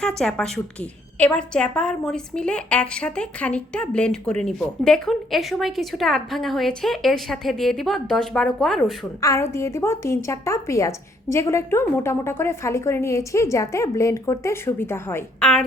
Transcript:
চ্যাপা শুটকি। এবার চ্যাপা আর মরিচ মিলে একসাথে খানিকটা ব্লেন্ড করে নিব। দেখুন এ সময় কিছুটা আধ ভাঙা হয়েছে। এর সাথে দিয়ে দিব 10-12 কোয়া রসুন, আরও দিয়ে দিব 3-4টা পেঁয়াজ, যেগুলো একটু মোটা মোটা করে ফালি করে নিয়েছি যাতে ব্লেন্ড করতে সুবিধা হয়। আর